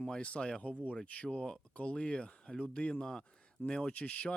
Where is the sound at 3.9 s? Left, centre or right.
Left.